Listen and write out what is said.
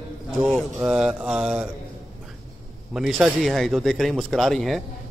जो मनीषा जी हैं, जो देख रही मुस्कुरा रही हैं।